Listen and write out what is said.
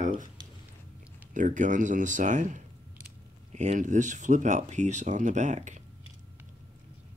Their guns on the side, and this flip out piece on the back.